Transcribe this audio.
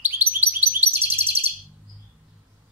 (no speech)